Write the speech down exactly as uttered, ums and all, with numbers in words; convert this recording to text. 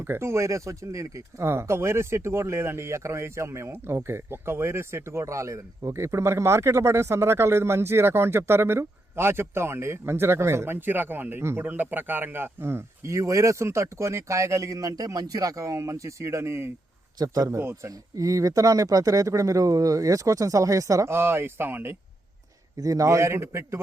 చుట్టూ వైరస్ వచ్చింది దీనికి. ఆ. ఒక్క వైరస్ సెట్ కూడా లేదండి. ఈ ఎకరం వేసాం మేము. ఓకే. ఒక్క వైరస్ సెట్ కూడా రాలేదండి. ఓకే, ఇప్పుడు మనకి మార్కెట్లో పడే సన్న రకాలు ఇది మంచి రకం అని చెప్తారా మీరు? ఆ చెప్తామండి. అసలు మంచి రకమే ఇది. మంచి రకం అండి. ఇప్పుడున్న ప్రకారంగా ఉమ్, ఈ వైరస్ తట్టుకొని కాయగలిగిందంటే మంచి రకం, మంచి సీడ్ అని చెప్తారు మీరు. చెప్పుకోవచ్చండి. ఈ విత్తనాన్ని ప్రతి రైతు కూడా మీరు వేసుకోవచ్చని సలహా ఇస్తారా? ఆ, ఇస్తామండి. ఇది నా గ్యారెంటీ పెట్టుబడి.